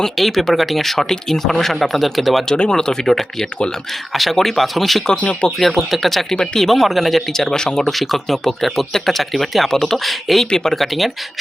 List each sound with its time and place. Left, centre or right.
0.0 s speech: centre
2.5 s speech: centre
5.0 s speech: left
5.5 s speech: centre
6.3 s speech: centre
6.7 s speech: centre
7.3 s speech: centre
7.9 s speech: centre
10.5 s speech: centre
10.8 s speech: centre